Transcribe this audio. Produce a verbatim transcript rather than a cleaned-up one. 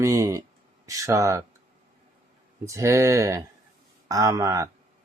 শখ, ঝে আমার।